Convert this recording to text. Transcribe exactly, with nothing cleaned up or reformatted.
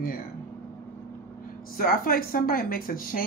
Yeah. So I feel like somebody makes a change.